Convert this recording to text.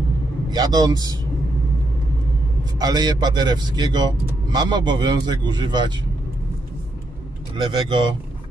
Jadąc w Aleję Paderewskiego mam obowiązek używać lewego